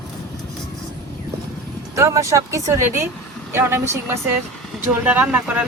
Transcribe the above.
তো আমার সব কিছু রেডি। এখন আমি শিং মাছের ঝোলটা রান্না করার।